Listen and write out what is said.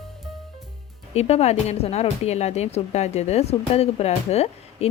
இப்போ பார்த்தீங்கன்னு சொன்னால் ரொட்டி எல்லாத்தையும் சுட்டாச்சுது. சுட்டதுக்கு பிறகு